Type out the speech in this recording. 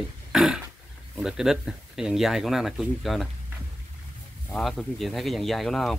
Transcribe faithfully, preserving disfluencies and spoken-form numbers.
Con đực cái đít, cái dàn dai của nó nè cô chú coi nè. Đó, cô chú chị thấy cái dàn dai của nó không?